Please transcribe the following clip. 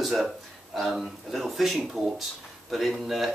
Was a little fishing port, but in